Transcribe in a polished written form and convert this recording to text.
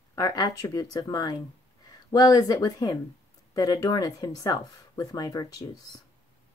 are attributes of mine. Well is it with him that adorneth himself with my virtues.